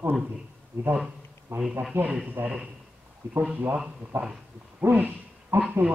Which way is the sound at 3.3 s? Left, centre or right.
Right.